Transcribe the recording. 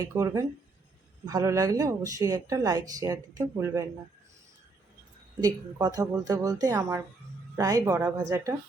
করবেন। ভালো লাগলে অবশ্যই একটা লাইক শেয়ার দিতে ভুলবেন না। দেখুন, কথা বলতে বলতে আমার প্রায় বড়া ভাজাটা।